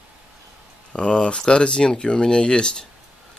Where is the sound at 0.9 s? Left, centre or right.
Centre.